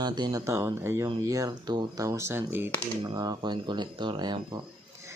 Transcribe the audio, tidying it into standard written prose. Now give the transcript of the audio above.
Natin na taon ay yung year 2018, mga coin collector. Ayan po.